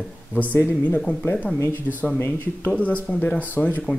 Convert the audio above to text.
Você elimina completamente de sua mente todas as ponderações de